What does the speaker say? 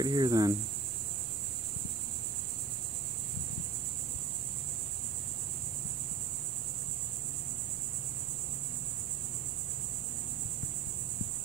Here then.